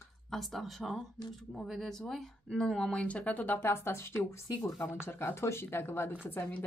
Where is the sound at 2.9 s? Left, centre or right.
Left.